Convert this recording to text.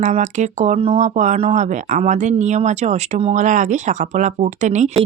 আমাকে কর্ণোয়া পরানো হবে। আমাদের নিয়ম আছে অষ্টমঙ্গলার আগে শাঁখা পলা পরতে নেই। এই।